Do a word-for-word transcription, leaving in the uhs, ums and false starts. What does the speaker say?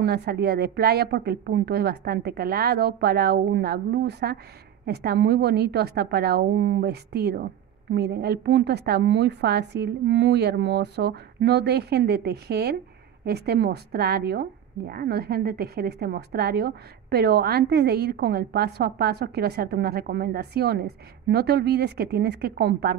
Una salida de playa, porque el punto es bastante calado, para una blusa, está muy bonito, hasta para un vestido. Miren, el punto está muy fácil, muy hermoso. No dejen de tejer este mostrario, ya, no dejen de tejer este mostrario. Pero antes de ir con el paso a paso, quiero hacerte unas recomendaciones. No te olvides que tienes que compartir.